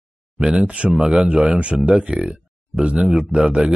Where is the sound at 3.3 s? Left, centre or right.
Right.